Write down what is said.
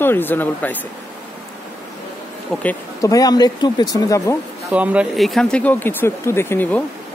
Reasonable প্রাইসে। ওকে, তো ভাই আমরা একটু পেছনে যাব, তো আমরা এইখান থেকেও কিছু একটু দেখে নিব।